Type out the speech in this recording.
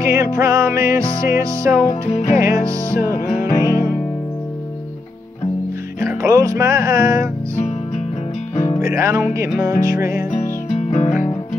Promises soaked in gasoline. And I close my eyes, but I don't get much rest.